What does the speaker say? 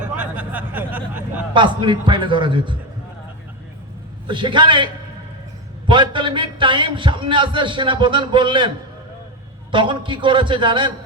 5 minute পাইলে ধরা যেত। তো সেখানে 45 মিনিট টাইম সামনে আছে, সেনাপ্রধান বললেন, তখন কি করেছে জানেন?